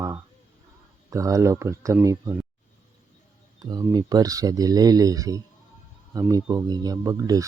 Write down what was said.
તો હાલો પણ તમે પણ. તો અમે પ્રસાદી લઈ લઈ છે. અમે પોગી ગયા બગડેશ્વર.